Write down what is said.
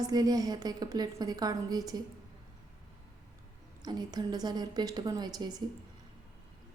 भाजलेली आहे. आता एका प्लेटमध्ये काढून घ्यायचे आणि थंड झाल्यावर पेस्ट बनवायची याची.